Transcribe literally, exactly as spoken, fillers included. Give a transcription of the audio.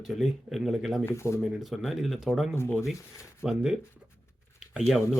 சொல்லி எங்களுக்கெல்லாம் இருக்கணும் என்று சொன்னால், இதில் தொடங்கும் போது வந்து ஐயா வந்து.